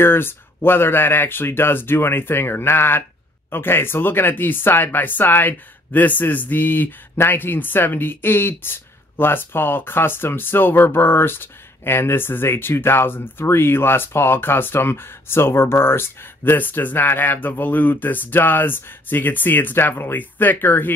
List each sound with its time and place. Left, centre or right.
0.0 s speech: left